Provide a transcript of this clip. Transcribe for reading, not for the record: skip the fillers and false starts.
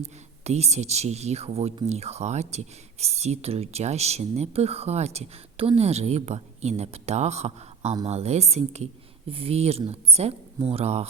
Тисячі їх в одній хаті, всі трудящі не пихаті, то не риба і не птаха, а малесенький, вірно, це мураха.